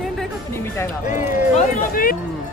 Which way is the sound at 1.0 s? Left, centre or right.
Left.